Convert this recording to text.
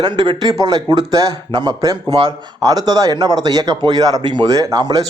2 வெற்றி பொருளை கொடுத்த நம்ம பிரேம்குமார் அடுத்ததாக என்ன படத்தை இயக்க போகிறார் அப்படிங்கும்போது நாமளே.